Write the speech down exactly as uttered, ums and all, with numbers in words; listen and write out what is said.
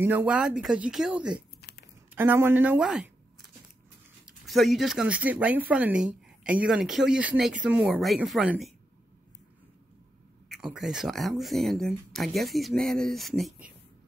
You know why? Because you killed it. And I want to know why. So you're just gonna sit right in front of me, and you're gonna kill your snake some more right in front of me. Okay, so Alexander, I guess he's mad at his snake.